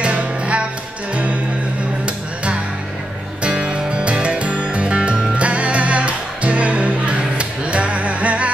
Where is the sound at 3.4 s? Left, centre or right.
Right.